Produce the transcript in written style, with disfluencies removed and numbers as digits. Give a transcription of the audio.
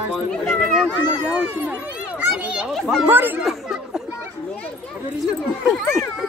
गोरी।